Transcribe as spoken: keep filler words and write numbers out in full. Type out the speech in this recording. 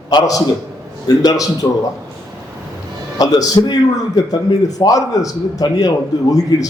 அரசுகள், ரெண்டு அரசுன்னு சொல்லலாம், அந்த சிறையில் இருக்க தன்மையில் ஃபாரினர்ஸுக்கு தனியாக வந்து ஒதுக்கீடு.